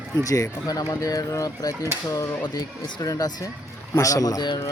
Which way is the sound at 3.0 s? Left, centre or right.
Left.